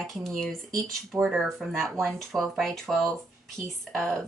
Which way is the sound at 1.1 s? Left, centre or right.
Centre.